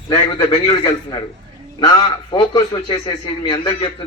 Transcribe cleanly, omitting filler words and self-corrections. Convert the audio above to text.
లేకపోతే బెంగళూరుకి వెళ్తున్నారు. నా ఫోకస్ వచ్చేసేసి మీ అందరికి చెప్తున్నా.